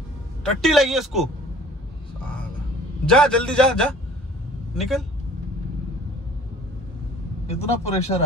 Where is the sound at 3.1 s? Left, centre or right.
Centre.